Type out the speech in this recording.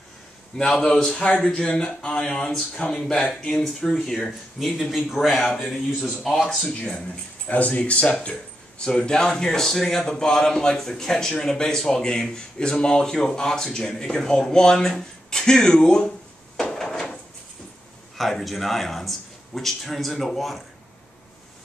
Now those hydrogen ions coming back in through here need to be grabbed, and it uses oxygen as the acceptor. So down here, sitting at the bottom like the catcher in a baseball game, is a molecule of oxygen. It can hold 1, 2 hydrogen ions, which turns into water.